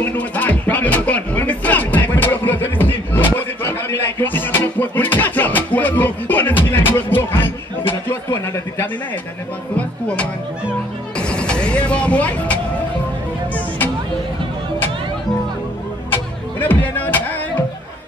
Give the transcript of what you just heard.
No time, problem is gone. When me slam it like when the work close, when me steam, propose in front of me like you and your propose, but catch up, go to bonus feel like you smoke and if it's a just stone, and that it jam in head, I never saw a school man. Yeah, yeah, boy. We don't play no time.